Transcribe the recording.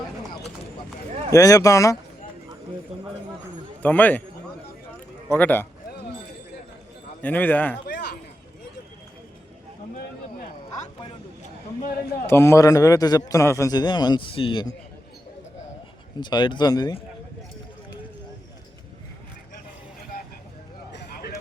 ఏం చెప్తామన్నా? 91 ఎనిమిదా? 92,000 అయితే చెప్తున్నారు ఫ్రెండ్స్. ఇది మంచి మంచి హైట్తో ఉంది ఇది.